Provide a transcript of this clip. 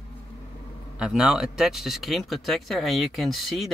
I've now attached the screen protector and you can see